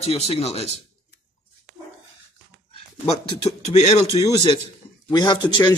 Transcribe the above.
Your signal is. But to be able to use it, we have to change.